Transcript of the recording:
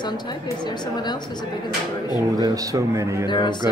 Sontag, is there someone else who's a big inspiration? Oh, there are so many, you know.